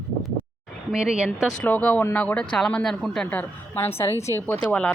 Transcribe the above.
మీరు ఎంత స్లోగా ఉన్నా కూడా చాలామంది అనుకుంటుంటారు, మనం సరిగ్గా చేయకపోతే వాళ్ళు.